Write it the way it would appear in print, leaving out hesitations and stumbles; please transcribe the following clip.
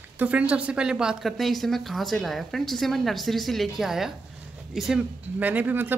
तो फ्रेंड्स सबसे पहले बात करते हैं इसे मैं कहाँ से लाया। फ्रेंड्स इसे मैं नर्सरी से लेके आया। इसे मैंने भी